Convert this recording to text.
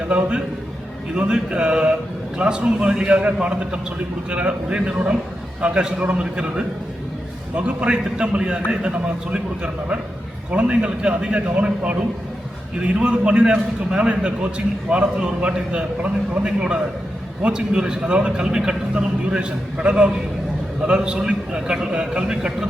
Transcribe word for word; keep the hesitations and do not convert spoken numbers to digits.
அதாவது இது வந்து கிளாஸ் ரூம் வழியாக பாடத்திட்டம் சொல்லிக் கொடுக்கிற ஒரே நிறுவனம் ஆகாஷ் நிறுவனம் இருக்கிறது. வகுப்பறை திட்டம் வழியாக இதை நம்ம சொல்லிக் கொடுக்கறதுனால குழந்தைங்களுக்கு அதிக கவனப்பாடும். இது இருபது மணி நேரத்துக்கு மேலே இந்த கோச்சிங் வாரத்தில் ஒரு வாட்டி இந்த குழந்தை குழந்தைங்களோட கோச்சிங் டியூரேஷன், அதாவது கல்வி கற்றுத்தரும் டியூரேஷன், பெடகாகி, அதாவது சொல்லி கற்று கல்வி கற்று.